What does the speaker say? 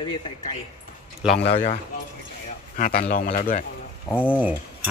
พี่ใส่ไก่ ลองแล้วใช่ไหม ลองใส่ไก่แล้ว 5 ตันลองมาแล้วด้วย โอ้